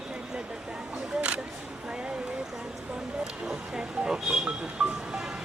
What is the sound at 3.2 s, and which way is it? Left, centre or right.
Speech, centre.